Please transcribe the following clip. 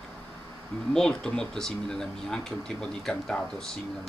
Molto molto simile alla mia, anche un tipo di cantato simile al